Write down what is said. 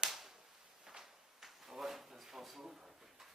To właśnie w ten sposób.